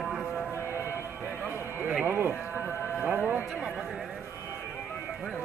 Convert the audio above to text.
బాబు బాబు.